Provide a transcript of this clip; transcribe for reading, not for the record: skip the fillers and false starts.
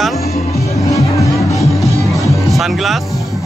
Sunglass.